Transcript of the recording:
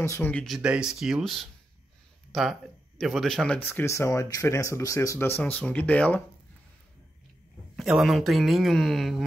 Samsung de 10 quilos, tá? Eu vou deixar na descrição a diferença do cesto da Samsung e dela. Ela não tem nenhum